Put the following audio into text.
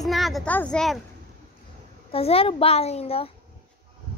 Nada, tá zero. Tá zero bala ainda, ó.